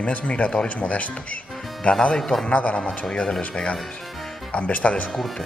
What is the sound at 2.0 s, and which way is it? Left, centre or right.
Speech, left.